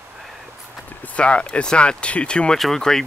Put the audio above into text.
It's not too much of a great